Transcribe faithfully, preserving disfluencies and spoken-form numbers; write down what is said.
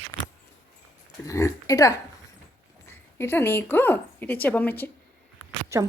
ఇట్రా ఇట్రా, నీకు ఇటు ఇచ్చే బొమ్మ ఇచ్చే. చం.